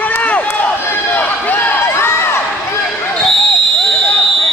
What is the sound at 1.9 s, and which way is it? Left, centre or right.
Crowd, left.